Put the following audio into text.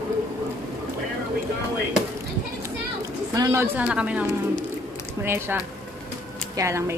Manonood sana kami ng Malaysia. Kaya lang may